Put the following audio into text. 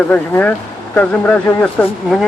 Weźmie. W każdym razie jest to mniej.